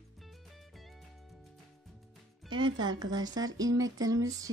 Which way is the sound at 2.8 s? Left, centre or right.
Centre.